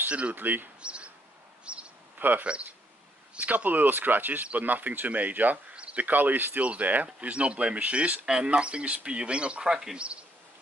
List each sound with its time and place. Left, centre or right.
0.3 s speech: right
0.7 s a sound: right
2.1 s a sound: right
2.4 s speech: right
3.3 s speech: right
5.7 s a sound: right
6.0 s speech: right
6.6 s speech: right
9.7 s speech: centre